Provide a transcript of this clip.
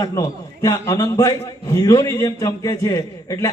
લાખનો, ત્યાં આનંદભાઈ હીરોની જેમ ચમકે છે. એટલે.